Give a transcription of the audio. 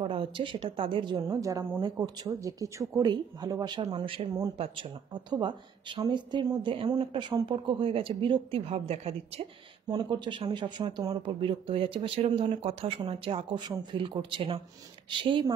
করা হচ্ছে সেটা তাদের জন্য যারা মনে করছো যে কিছু করেই ভালোবাসার মানুষের মন পাচ্ছ না, অথবা স্বামী স্ত্রীর মধ্যে এমন একটা সম্পর্ক হয়ে গেছে, বিরক্তি ভাব দেখা দিচ্ছে, মনে করছো স্বামী সবসময় তোমার উপর বিরক্ত হয়ে যাচ্ছে বা সেরকম ধরনের কথা শোনাচ্ছে, আকর্ষণ ফিল করছে না, সেই।